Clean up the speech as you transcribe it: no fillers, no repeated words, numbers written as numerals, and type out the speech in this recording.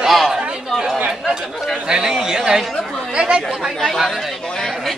Thầy lấy cái dĩa thầy. Đây đây của thầy đây.